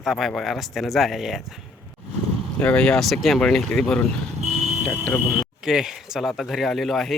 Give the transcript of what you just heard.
ताप आहे बघा रस्त्यानं जाया यायचा. हे बघा, हे असं केंबळ नेते ते भरून, ट्रॅक्टर भरून. ओके, चला आता घरी आलेलो आहे.